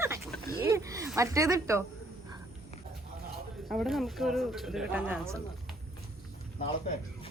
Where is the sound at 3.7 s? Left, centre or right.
Centre.